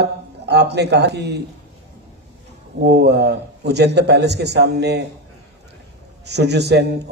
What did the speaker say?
आपने कहा कि वो उज्जयंत पैलेस के सामने सूर्य सेन।